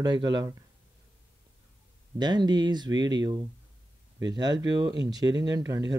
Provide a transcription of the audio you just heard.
Dicolor, then this video will help you in sharing and trending.